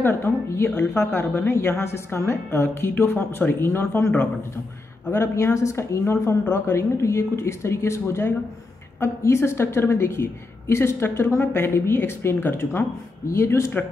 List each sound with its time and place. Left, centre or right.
0.0 s a woman's voice: left
5.1 s a woman's voice: left